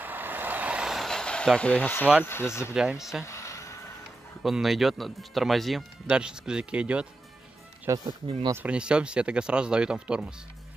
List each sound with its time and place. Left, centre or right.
0.0 s vehicle: right
0.8 s vehicle: centre
2.2 s speech: left
2.7 s speech: centre
3.3 s vehicle: left
4.4 s speech: centre
6.0 s speech: centre
7.9 s speech: right
8.6 s speech: centre